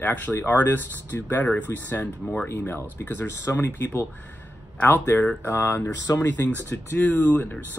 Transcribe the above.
Actually, artists do better if we send more emails because there's so many people out there, and there's so many things to do, and there's so